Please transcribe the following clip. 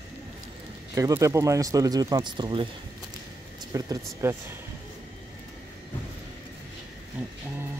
Когда-то, я помню, они стоили 19 рублей. Теперь 35.